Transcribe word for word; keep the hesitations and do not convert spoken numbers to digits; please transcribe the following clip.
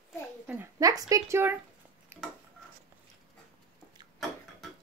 Next picture.